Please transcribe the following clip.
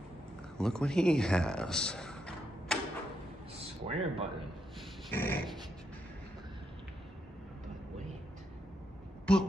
Look what he has. Square button. But wait. But